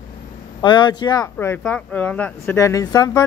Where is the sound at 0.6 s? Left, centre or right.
Centre.